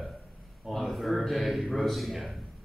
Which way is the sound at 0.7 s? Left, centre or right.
Centre.